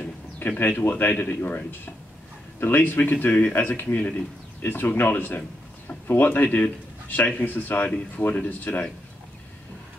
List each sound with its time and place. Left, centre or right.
0.6 s speech: left